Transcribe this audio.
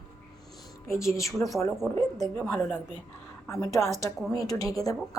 এই জিনিসগুলো ফলো করবে, দেখবে ভালো লাগবে। আমি একটু আঁচটা কমিয়ে একটু ঢেকে দেবো।